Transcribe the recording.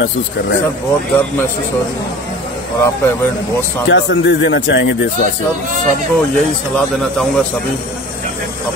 महसूस कर रहे हैं? सर बहुत गर्व महसूस हो रही है और आपका इवेंट बहुत शानदार। क्या संदेश देना चाहेंगे देशवासियों को? सबको यही सलाह देना चाहूँगा, सभी।